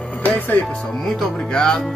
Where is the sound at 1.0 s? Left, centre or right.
Centre.